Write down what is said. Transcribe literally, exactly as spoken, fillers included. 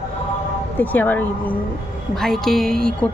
দেখি আবার ওই ভাইকে ই।